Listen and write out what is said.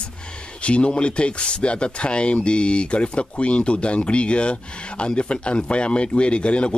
She normally takes at that time the Garifuna queen to Dangriga and different environment where the Garina